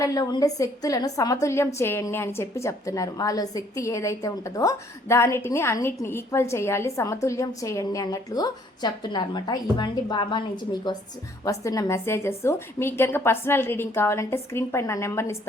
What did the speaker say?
వాళ్ళల్లో ఉండే శక్తులను సమతుల్యం చేయండి అని చెప్పి చెప్తున్నారు. వాళ్ళ శక్తి ఏదైతే ఉంటుందో దానిటిని అన్నిటిని ఈక్వల్ చేయాలి, సమతుల్యం చేయండి అన్నట్లు చెప్తున్నారు అనమాట. ఇవండి బాబా నుంచి మీకు వస్తున్న మెసేజెస్. మీకు కనుక పర్సనల్ రీడింగ్ కావాలంటే స్క్రీన్ పైన నా నెంబర్ని ఇస్తాను.